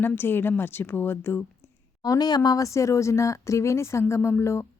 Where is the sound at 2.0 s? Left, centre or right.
Left.